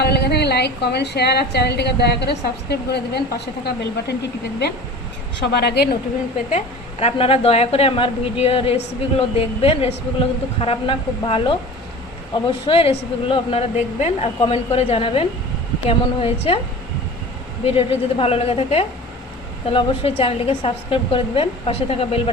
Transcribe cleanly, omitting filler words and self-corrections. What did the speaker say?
ভালো লেগে থাকে like, comment, share আর চ্যানেলটিকে দয়া করে সাবস্ক্রাইব করে দেবেন, পাশে থাকা বেল বাটনটি টিপে দেবেন সবার আগে নোটিফিকেশন পেতে। আর আপনারা দয়া করে আমার ভিডিও রেসিপিগুলো দেখবেন, রেসিপিগুলো কিন্তু খারাপ না, খুব ভালো। অবশ্যই রেসিপিগুলো আপনারা দেখবেন আর কমেন্ট করে জানাবেন কেমন হয়েছে। ভিডিওটি যদি ভালো লেগে থাকে তাহলে অবশ্যই চ্যানেলটিকে সাবস্ক্রাইব করে দেবেন, পাশে থাকা বেল।